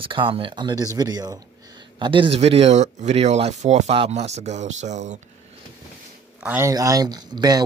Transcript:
Comment under this video. I did this video like 4 or 5 months ago, so I ain't been